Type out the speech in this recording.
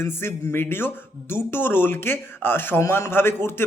মিডিও দুটো রোলকে সমানভাবে করতে।